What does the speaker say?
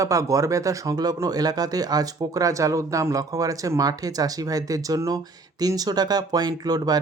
বা গড়বেতা সংলগ্ন এলাকাতে আজ পোখরাজ আলুর দাম লক্ষ্য করা যাচ্ছে মাঠে চাষি ভাইদের জন্য 300 টাকা পয়েন্ট লোড বা।